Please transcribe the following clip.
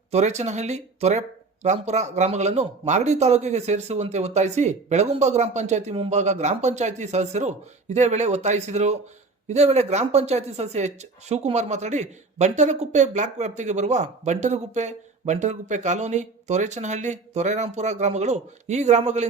ತೊರೆಚನಹಳ್ಳಿ, ತೊರೆರಾಂಪುರ ಗ್ರಾಮಗಳನ್ನು ಮಾಗಡಿ ತಾಲೂಕಿಗೆ ಸೇರಿಸುವಂತೆ ಒತ್ತಾಯಿಸಿ ಬೆಳಗುಂಬ ಗ್ರಾಮ ಪಂಚಾಯಿತಿ ಮುಂಭಾಗ ಗ್ರಾಮ ಪಂಚಾಯಿತಿ ಸದಸ್ಯರು ಇದೇ ವೇಳೆ ಒತ್ತಾಯಿಸಿದರು. ಇದೇ ವೇಳೆ ಗ್ರಾಮ ಪಂಚಾಯಿತಿ ಸದಸ್ಯ ಎಚ್ ಶಿವಕುಮಾರ್ ಮಾತನಾಡಿ, ಬಂಟರಕುಪ್ಪೆ ಬ್ಲಾಕ್ ವ್ಯಾಪ್ತಿಗೆ ಬರುವ ಬಂಟರಗುಪ್ಪೆ, ಬಂಟರಗುಪ್ಪೆ ಕಾಲೋನಿ, ತೊರೆಚನಹಳ್ಳಿ, ತೊರೆರಾಂಪುರ ಗ್ರಾಮಗಳು ಈ ಗ್ರಾಮಗಳಿಂದ.